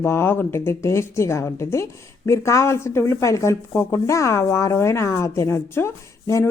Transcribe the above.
బాగుంటుంది, టేస్టీగా ఉంటుంది. మీరు కావాల్సిన ఉల్లిపాయలు కలుపుకోకుండా వారమైనా తినొచ్చు. నేను.